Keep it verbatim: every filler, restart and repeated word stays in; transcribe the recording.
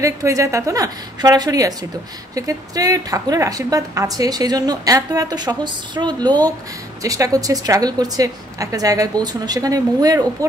হয়ে যায় তা তো না, সরাসরি আশ্রিত। সেক্ষেত্রে ঠাকুরের আশীর্বাদ আছে, সেই জন্য এত এত সহস্র লোক চেষ্টা করছে, স্ট্রাগল করছে একটা জায়গায় পৌঁছানো। সেখানে মৌয়ের ওপর।